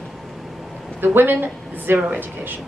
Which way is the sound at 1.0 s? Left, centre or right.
Right.